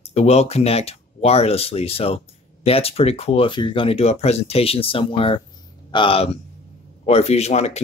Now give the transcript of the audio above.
It will connect wirelessly. So that's pretty cool if you're going to do a presentation somewhere, or if you just want to